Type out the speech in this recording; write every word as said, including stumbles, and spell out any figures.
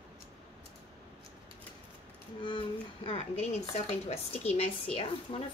Um, all right, I'm getting myself into a sticky mess here. I wonder if